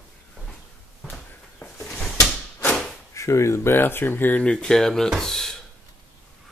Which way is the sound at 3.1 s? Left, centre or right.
Left.